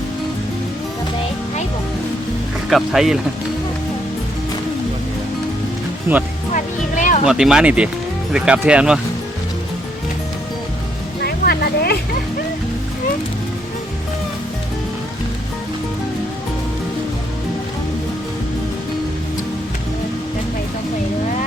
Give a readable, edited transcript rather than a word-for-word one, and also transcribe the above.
กลับไปไทยบ่ กลับไทยละ งวด วันนี้อีกแล้ว งวดติมานี่ติจะกลับแทนวะ หลายวันละเด้ จักไปต้องไปเลย